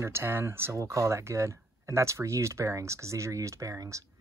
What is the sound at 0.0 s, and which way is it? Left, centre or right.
Speech, right.